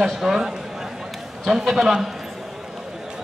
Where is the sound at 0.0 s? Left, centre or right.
Centre.